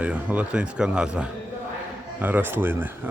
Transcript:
Латинська назва рослини.